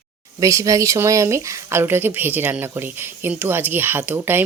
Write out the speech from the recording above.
বেশিরভাগই সময় আমি আলুটাকে ভেজে রান্না করি, কিন্তু আজকে হাতেও টাইম।